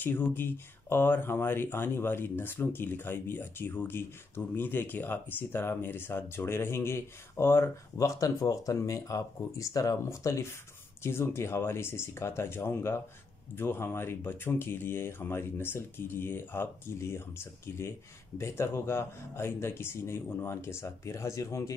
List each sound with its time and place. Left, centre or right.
0.0 s speech: left